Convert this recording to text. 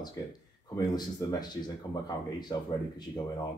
Come in, listen to the messages, and come back out and get yourself ready because you're going on.